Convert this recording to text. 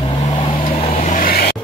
(no speech)